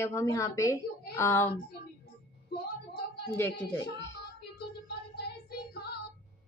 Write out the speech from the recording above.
अब हम यहाँ पे देखते जाइए।